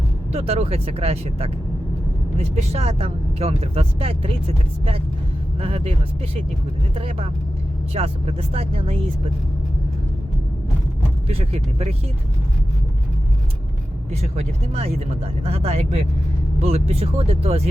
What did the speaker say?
Тут рухатися краще так не спеша, там кілометрів 25, 30, 35 на годину. Спішити нікуди не треба. Часу предостатньо на іспит. Пішохідний перехід. Пішоходів немає, їдемо далі. Нагадаю, якби були пішоходи, то згідно